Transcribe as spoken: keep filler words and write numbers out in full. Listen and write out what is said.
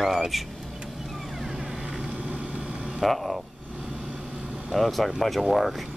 Garage. Uh-oh. That looks like a bunch of work.